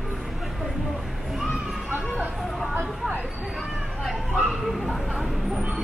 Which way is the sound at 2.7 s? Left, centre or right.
Right.